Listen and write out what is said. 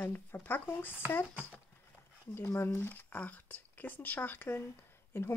Ein Verpackungsset, in dem man 8 Kissenschachteln in